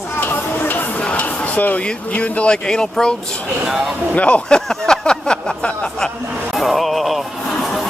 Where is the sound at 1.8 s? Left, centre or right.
Left.